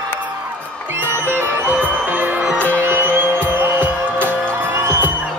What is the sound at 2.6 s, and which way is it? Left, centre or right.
Music, right.